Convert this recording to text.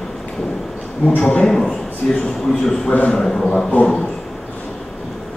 Mucho menos si esos juicios fueran reprobatorios.